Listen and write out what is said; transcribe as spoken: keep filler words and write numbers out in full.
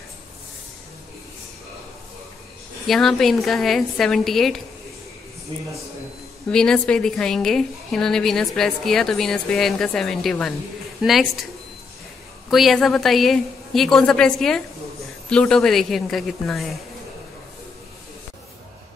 यहाँ पे इनका है सेवेंटी एट। वीनस पे दिखाएंगे, इन्होंने वीनस प्रेस किया तो वीनस पे है इनका seventy one. Next कोई ऐसा बताइए, ये कौन सा प्रेस किया है? प्लूटो पे देखिए इनका कितना है।